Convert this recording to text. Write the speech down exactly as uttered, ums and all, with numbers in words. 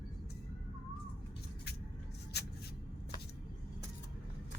(no speech)